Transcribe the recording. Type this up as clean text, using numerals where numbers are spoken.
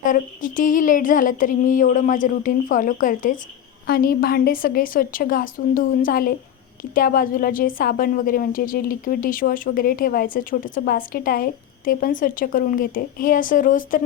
तर कितीही लेट झालं तरी मी एवढं माझं रुटीन फॉलो करतेच. आणि भांडे सगळे स्वच्छ घासून धुवून झाले की त्या बाजूला जे साबण वगैरे म्हणजे जे लिक्विड डिशवॉश वगैरे ठेवायचं छोटंसं बास्केट आहे ते पण स्वच्छ करून घेते. हे असं रोज तर.